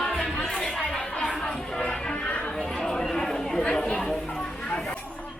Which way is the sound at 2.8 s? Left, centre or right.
Centre.